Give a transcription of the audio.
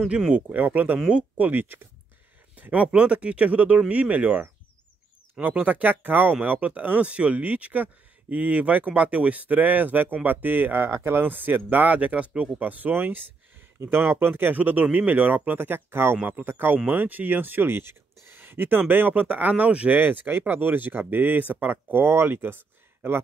De muco. É uma planta mucolítica. É uma planta que te ajuda a dormir melhor. É uma planta que acalma, é uma planta ansiolítica e vai combater o estresse, vai combater aquela ansiedade, aquelas preocupações. Então é uma planta que ajuda a dormir melhor, é uma planta que acalma, uma planta calmante e ansiolítica. E também é uma planta analgésica, aí para dores de cabeça, para cólicas. Ela